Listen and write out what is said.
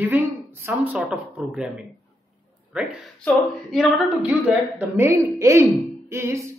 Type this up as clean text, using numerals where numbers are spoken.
Giving some sort of programming, right? So in order to give that, the main aim is